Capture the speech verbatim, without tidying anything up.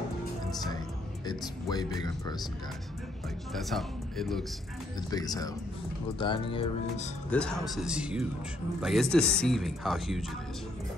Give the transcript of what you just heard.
Insane. It's way bigger in person, guys. Like, that's how it looks. It's big as hell. Little dining areas. This house is huge. Like, it's deceiving how huge it is.